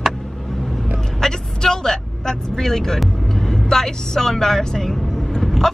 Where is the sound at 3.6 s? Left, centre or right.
Centre.